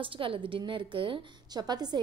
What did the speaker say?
First காலது டின்னருக்கு சப்பாத்தி.